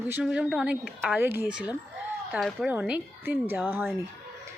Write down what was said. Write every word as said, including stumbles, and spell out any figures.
রামকৃষ্ণ মিশনটা অনেক আগে গিয়েছিলাম, তারপরে অনেক দিন যাওয়া হয়নি।